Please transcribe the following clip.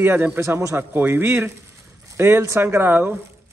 Ya empezamos a cohibir el sangrado.